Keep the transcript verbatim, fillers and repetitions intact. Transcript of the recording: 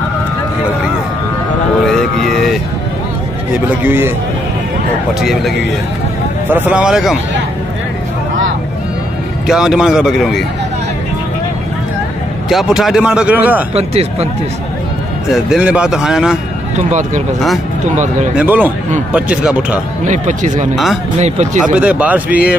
ये बकरी है और एक ये ये भी लगी हुई है और पट्टी ये भी लगी हुई है। सर अस्सलाम वालेकुम, क्या डिमांड कर बकरियों की? क्या पुठा डिमांड बकरियों का? पैंतीस पैंतीस। दिल ने बात हाँ या ना? तुम बात करो बस। हाँ? तुम बात करो। मैं बोलूं? पच्चीस का पुठा। नहीं पच्चीस का नहीं। हाँ? नहीं पच्चीस। अभी तक बारिश भी है।